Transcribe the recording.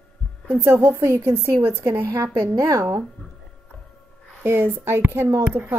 And so hopefully you can see what's going to happen now is I can multiply.